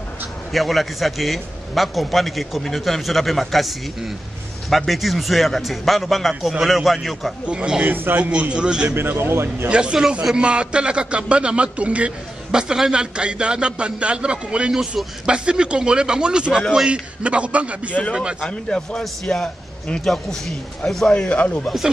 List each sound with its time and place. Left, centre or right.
0.5 s a man's voice: centre
7.4 s a man's voice: centre
7.8 s a man's voice: right
8.2 s a man's voice: centre
9.2 s a man's voice: right
9.7 s a man's voice: centre
18.5 s a man's voice: centre
21.1 s speech: centre